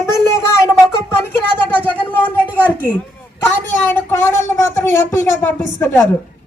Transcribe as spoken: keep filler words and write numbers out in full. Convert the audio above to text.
ఎమ్మెల్యేగా ఆయన ముఖం పనికిరాదట జగన్మోహన్ రెడ్డి గారికి. కానీ ఆయన కోడల్ని మాత్రం ఎంపీగా పంపిస్తున్నారు.